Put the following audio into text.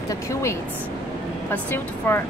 The Kuwait's pursuit for